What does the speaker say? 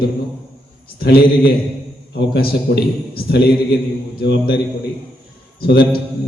ಸ್ಥಳೀಯರಿಗೆ ಅವಕಾಶ ಕೊಡಿ, ಸ್ಥಳೀಯರಿಗೆ ನೀವು ಜವಾಬ್ದಾರಿ ಕೊಡಿ, ಸೊ that.